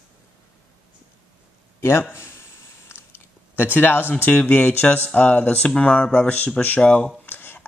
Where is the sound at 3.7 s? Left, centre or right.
Left.